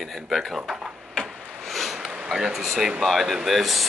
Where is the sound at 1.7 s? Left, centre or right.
Centre.